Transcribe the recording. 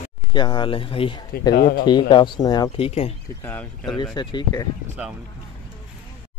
क्या हाल है भाई? खैरियत? ठीक, आप सुनाएं, आप ठीक हैं? ठीक ठाक। तबीयत से ठीक है? अस्सलाम।